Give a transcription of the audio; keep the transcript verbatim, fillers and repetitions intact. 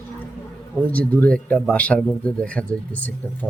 ওই যে দূরে একটা বাসার মধ্যে দেখা যাইতেছে একটা।